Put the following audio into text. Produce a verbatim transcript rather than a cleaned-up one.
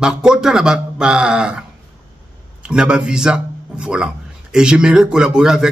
Bakota na ba, ba, na ba visa volant. Et j'aimerais collaborer avec.